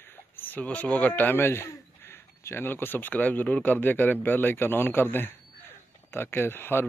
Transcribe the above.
सुबह सुबह का टाइम है। चैनल को सब्सक्राइब ज़रूर कर दिया करें, bell icon on कर दें ताकि हर।